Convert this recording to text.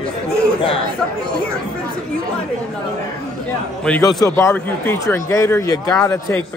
Somebody here, Vincent, you wanted another one. When you go to a barbecue featuring gator, you gotta take the